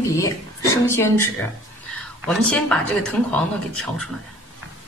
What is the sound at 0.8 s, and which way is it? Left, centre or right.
Speech, centre.